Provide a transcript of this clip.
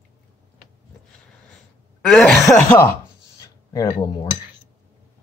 I gotta have a little more.